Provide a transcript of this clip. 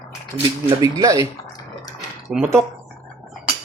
Nabigla eh. Pumutok.